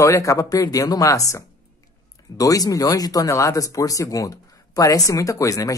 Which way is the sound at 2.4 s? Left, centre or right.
Left.